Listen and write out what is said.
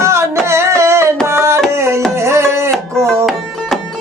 না রে।